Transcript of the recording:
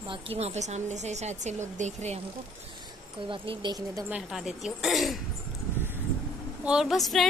बाकी वहाँ पे सामने से शायद से लोग देख रहे हैं हमको, कोई बात नहीं, देखने दो, मैं हटा देती हूँ। और बस फ्रेंड।